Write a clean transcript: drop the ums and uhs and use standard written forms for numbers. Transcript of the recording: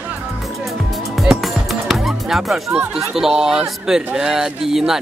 Jeg pleier som oftest å da spørre de nærmeste.